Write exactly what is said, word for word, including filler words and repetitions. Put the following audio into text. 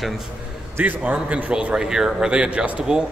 These arm controls right here, are they adjustable?